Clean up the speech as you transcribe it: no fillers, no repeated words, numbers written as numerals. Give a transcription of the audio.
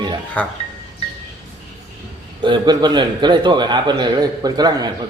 นี่แหละ ครับ เออเพิ่นเลยก็เลยโทรไปหาเพิ่นเลยเพิ่นกำลังเพิ่น